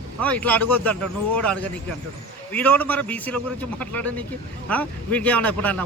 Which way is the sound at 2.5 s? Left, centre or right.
Centre.